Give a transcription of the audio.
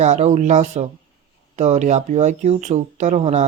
4 उल्हास. तर या PYQचं उत्तर होणार.